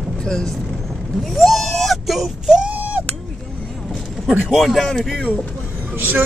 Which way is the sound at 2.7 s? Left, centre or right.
Right.